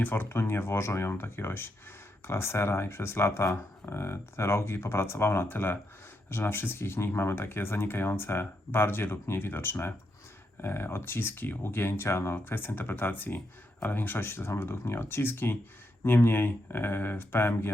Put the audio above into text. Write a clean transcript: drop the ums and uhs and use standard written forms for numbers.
Niefortunnie włożył ją do jakiegoś klasera i przez lata te rogi popracował na tyle, że na wszystkich nich mamy takie zanikające, bardziej lub mniej widoczne odciski, ugięcia, no kwestia interpretacji, ale w większości to są według mnie odciski. Niemniej w PMG.